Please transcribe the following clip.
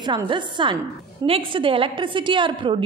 From the sun. Next, the electricity are produced.